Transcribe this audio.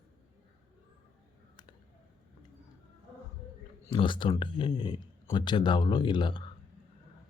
వస్తుంటే వచ్చే దావలో ఇలా.